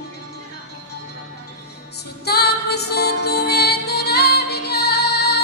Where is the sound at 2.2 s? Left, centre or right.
Left.